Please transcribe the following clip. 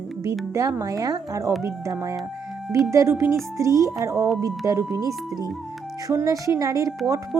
বিদ্যা মায়া আর অবিদ্যা মায়া, বিদ্যারূপিণী স্ত্রী আর অবিদ্যারূপিণী স্ত্রী। সন্ন্যাসী নারীর পট।